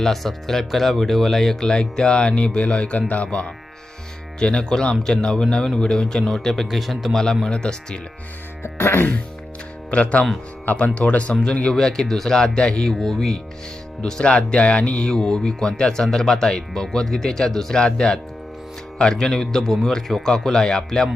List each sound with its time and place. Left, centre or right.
0.0 s speech: centre
7.4 s speech: centre
8.6 s music: left
9.9 s speech: left
11.7 s speech: centre
14.0 s speech: centre